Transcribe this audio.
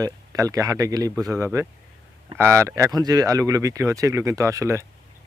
কালকে হাটে গেলেই বোঝা যাবে। আর এখন যে আলুগুলো বিক্রি হচ্ছে এগুলো কিন্তু আসলে।